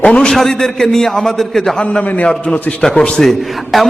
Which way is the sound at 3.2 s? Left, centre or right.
Centre.